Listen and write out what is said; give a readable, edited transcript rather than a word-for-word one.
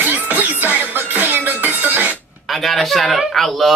I gotta shout out. I love.